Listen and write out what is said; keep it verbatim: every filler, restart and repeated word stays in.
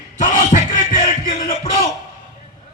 చలో సెక్రటేరియట్కి వెళ్ళినప్పుడు.